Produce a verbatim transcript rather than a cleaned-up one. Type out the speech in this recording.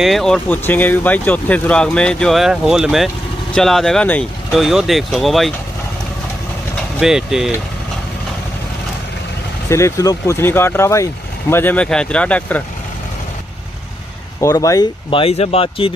और पूछेंगे भी भाई चौथे सुराख में जो है होल में चला देगा नहीं, तो यो देख सको भाई बेटे स्लिप स्लूप कुछ नहीं काट रहा भाई, मजे में खींच रहा ट्रैक्टर। और भाई भाई से बातचीत।